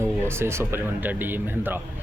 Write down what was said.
Novo 655 DI Mahindra.